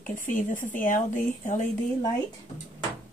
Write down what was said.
You can see this is the LED light.